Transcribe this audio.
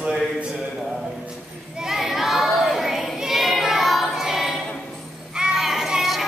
Sleigh tonight. Then all the reindeer often.